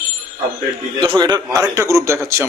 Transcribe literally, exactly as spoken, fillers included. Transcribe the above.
Update design. দর্শক, এটার আরেকটা গ্রুপ দেখাচ্ছি।